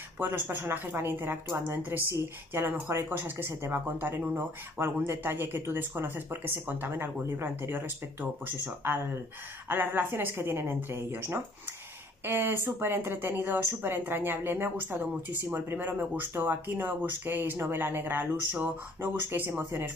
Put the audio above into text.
Pues los personajes van interactuando entre sí y a lo mejor hay cosas que se te va a contar en uno o algún detalle que tú desconoces porque se contaba en algún libro anterior respecto, pues eso, a las relaciones que tienen entre ellos, ¿no? Súper entretenido, súper entrañable, me ha gustado muchísimo. El primero me gustó. Aquí no busquéis novela negra al uso, no busquéis emociones.